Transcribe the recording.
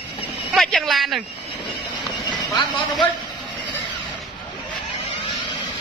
មិនចឹងឡានហ្នឹង បានមកទៅវិញ។